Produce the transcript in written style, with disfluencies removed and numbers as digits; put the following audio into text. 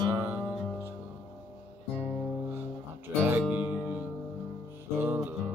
Rabbit hole. I'll drag you so low.